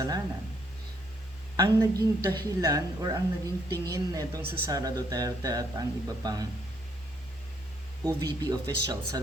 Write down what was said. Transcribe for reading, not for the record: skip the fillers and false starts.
Kasalanan. Ang naging dahilan or ang naging tingin nitong si Sara Duterte at ang iba pang OVP officials sa